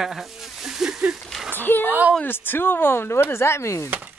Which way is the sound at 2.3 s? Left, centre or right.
Left.